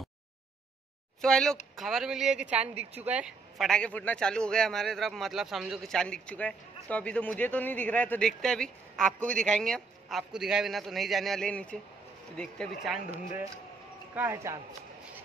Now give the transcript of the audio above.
तो हेलो, खबर मिली है कि चांद दिख चुका है, फटाके फूटना चालू हो गया हमारे तरफ, मतलब समझो कि चांद दिख चुका है। तो अभी तो मुझे तो नहीं दिख रहा है, तो देखते हैं अभी आपको भी दिखाएंगे हम, आपको दिखाए बिना तो नहीं जाने वाले हैं नीचे। तो देखते हैं अभी चांद ढूंढ रहे हैं, कहाँ है चांद।